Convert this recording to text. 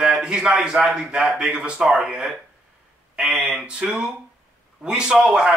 He's not exactly that big of a star yet. And two, we saw what happened.